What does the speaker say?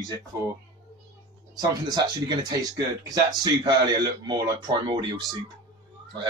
Use it for something that's actually going to taste good, because that soup earlier looked more like primordial soup. Like